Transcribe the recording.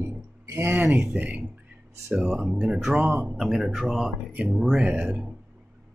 Anything. So I'm going to draw in red.